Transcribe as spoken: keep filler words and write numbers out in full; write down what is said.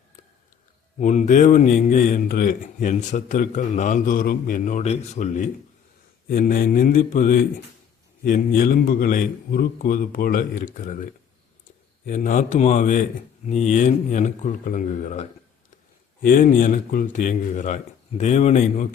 உன் தேவன் எங்கே என்று என் சத்துருக்கள் நாள்தோறும் என்னோடே சொல்லி என்னை நிந்திப்பது என் எலும்புகளை உருக்குவது போல இருக்கிறது. என் ஆத்துமாவே, நீ ஏன் எனக்குள் கலங்குகிறாய்? ஏன் எனக்குள் தேங்குகிறாய்? தேவனை நோக்கி.